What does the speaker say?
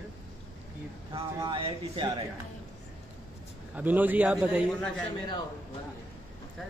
हाँ, वहाँ IIT से आ रहे हैं। अभिनव जी, आप बताइए। मेरा।